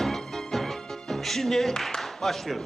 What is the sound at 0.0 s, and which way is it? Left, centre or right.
Music, centre.